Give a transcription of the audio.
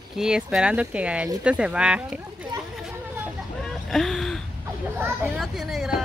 Aquí esperando que Gallito se baje. No tiene.